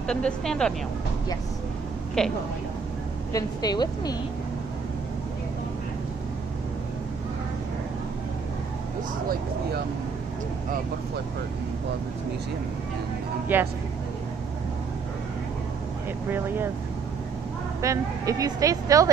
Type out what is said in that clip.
Them to stand on you. Yes. Okay. Then stay with me. This is like the butterfly part in Bob's Museum. Yes. It really is. Then if you stay still,